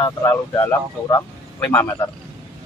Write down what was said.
Terlalu dalam, curam, 5 meter.